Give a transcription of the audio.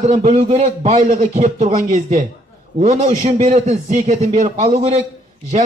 Білу керек, байлығы кеп тұрған кезде. Оны үшін беретін зекетін беріп қалу керек.